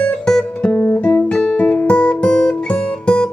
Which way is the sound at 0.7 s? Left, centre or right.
Left.